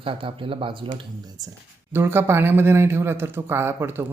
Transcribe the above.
आता आपल्याला बाजूला ठेवून द्यायचा आहे. दोडका पाण्यामध्ये नाही ठेवला तर तो काळा पडतो.